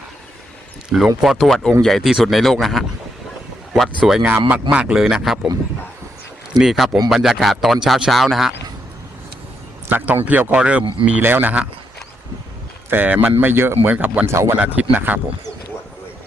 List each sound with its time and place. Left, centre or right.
1.2 s speech: centre
4.4 s speech: right
6.6 s speech: centre
9.9 s speech: right
11.2 s speech: right
13.1 s speech: right
13.9 s speech: right
14.3 s speech: right
14.6 s speech: right